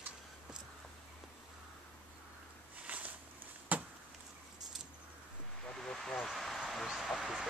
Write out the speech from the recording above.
Gerade überfragt. Habe ich abgesagt.